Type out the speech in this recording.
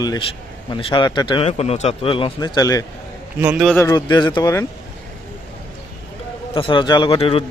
মানে 8:30 টাইমে কোনো চাঁদপুরের লঞ্চ নেই। চাইলে নন্দীবাজার রুট দিয়ে যেতে পারেন, তাছাড়া ঝালকাঠি রুট।